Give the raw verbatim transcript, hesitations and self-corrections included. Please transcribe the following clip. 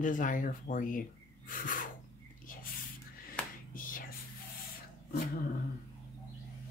Desire for you. Yes. Yes. Uh-huh.